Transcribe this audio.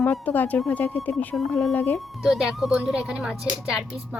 আমার তো গাজর ভাজা খেতে ভীষণ ভালো লাগে। তো দেখো বন্ধুরা, এখানে মাছের 4 পিস।